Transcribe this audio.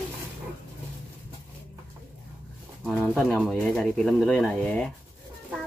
Mau nonton kamu ya, cari film dulu ya nak ya.